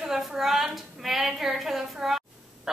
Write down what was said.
To the front, manager to the front.